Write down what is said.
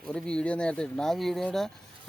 ഒരു വീഡിയോ നേരത്തെ ഇട്ടിട്ടുണ്ട്. ആ വീഡിയോയുടെ